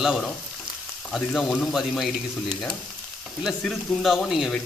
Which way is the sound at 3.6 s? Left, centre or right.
Centre.